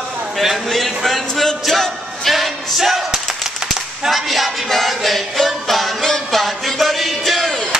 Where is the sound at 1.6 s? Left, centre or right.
Centre.